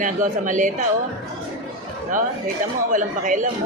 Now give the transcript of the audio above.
Ginagawa sa maleta, oh. No? Kita mo, walang pakialam, oh.